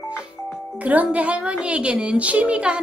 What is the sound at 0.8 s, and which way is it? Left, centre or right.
A woman's voice, right.